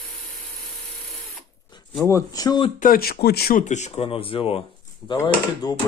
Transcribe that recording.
Ну вот, чуточку-чуточку оно взяло. Давайте дубль.